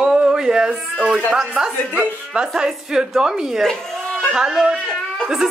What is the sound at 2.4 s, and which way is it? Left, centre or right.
A woman's voice, centre.